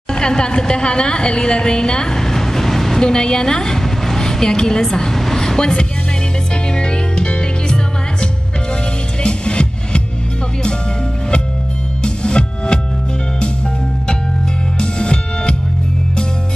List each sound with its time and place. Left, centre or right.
0.2 s a woman's voice: centre
4.9 s vehicle: centre
6.7 s music: left
12.0 s music: left
14.8 s music: left